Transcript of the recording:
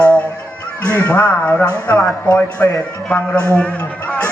25หลังตลาดปอยเปตบางละมุง